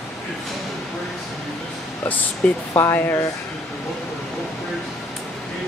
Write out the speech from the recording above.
A Spitfire.